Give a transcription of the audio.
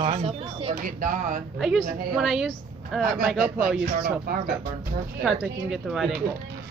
Or get Don. When I use my GoPro, I use the selfie stick. So I can get the right angle.